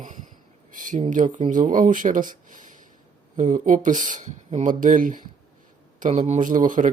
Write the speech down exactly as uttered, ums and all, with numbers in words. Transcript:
Всім дякуємо за увагу ще раз. Е, Опис, модель та, можливо, характеристики.